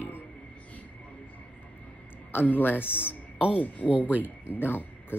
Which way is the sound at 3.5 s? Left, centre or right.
Left.